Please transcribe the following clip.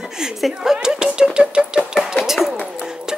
Say,